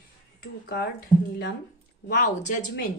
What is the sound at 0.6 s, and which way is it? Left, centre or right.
Speech, left.